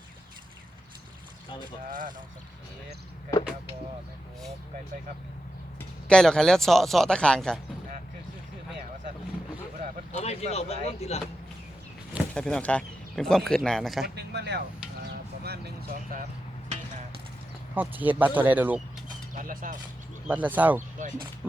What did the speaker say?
เอาเลยครับ จ้าน้องสมคิดไก่ครับบอแม่กบไก่ไปครับ ใกล้แล้วค่ะแล้วเซาะเซาะตะคางค่ะ คือแม่ว่าซั่นคือบ่ได้เพิ่น เอาไม่พี่น้องเบิ่งน้ำทีละ ใช่พี่น้องคะเป็นความคืบหน้านะคะ คนหนึ่งมาแล้วประมาณ1 2 3 4 5 เฮาสิเฮ็ดบัตรตัวใดเด้อลูก บัตรละเศร้า บัตรละเศร้า 100